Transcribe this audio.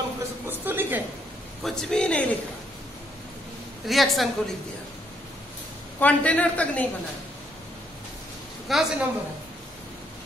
कुछ तो लिखे, कुछ भी नहीं लिखा, रिएक्शन को लिख दिया, कंटेनर तक नहीं बनाया, तो कहां से नंबर है?